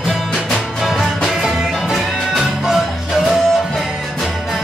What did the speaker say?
I need you put your hand.